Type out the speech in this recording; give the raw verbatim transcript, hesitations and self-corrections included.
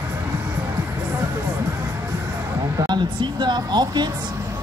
Und alle ziehen darf. Auf geht's.